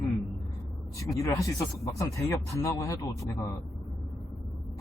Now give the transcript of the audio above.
지금 일을 할 수 있었어. 막상 대기업 간다고 해도 내가.